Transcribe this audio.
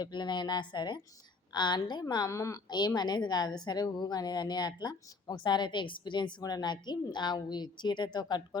పిల్లనైనా సరే. అంటే మా అమ్మ ఏమనేది కాదు, సరే ఊగు అనేదాన్ని. అట్లా ఒకసారి అయితే ఎక్స్పీరియన్స్ కూడా నాకు ఆ చీరతో కట్టుకొని.